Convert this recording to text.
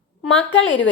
മക്കൾ.